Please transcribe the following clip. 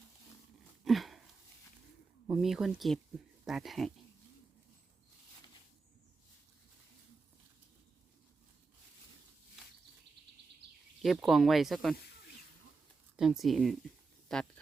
บ่มีคนเก็บตัดให้ เก็บกองไว้ซะก่อน จั่งสิตัด